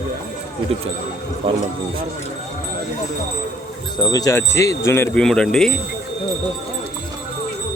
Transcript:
YouTube channel farmer Savyasachi junior భీముడు అండి.